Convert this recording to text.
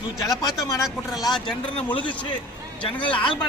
ನೀವು ಜಲಪಾತ ಮಾಡಾಕ್ ಬಿಟ್ರಲ್ಲ, ಜನರನ್ನ ಮುಳುಗಿಸಿ ಜನಗಳ ಹಾಳು.